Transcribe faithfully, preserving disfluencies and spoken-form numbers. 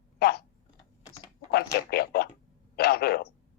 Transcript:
ว่า มันแปลกๆว่ะเรื่องด้วยหรอ